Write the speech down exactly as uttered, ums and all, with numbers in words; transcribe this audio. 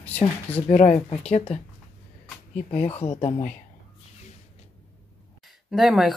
Все, забираю пакеты и поехала домой. Да, мои.